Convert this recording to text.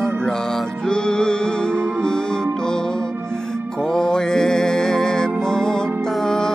らずっと声も。